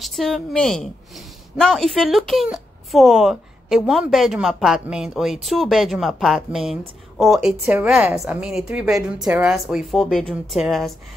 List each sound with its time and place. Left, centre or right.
0.0 s speech: centre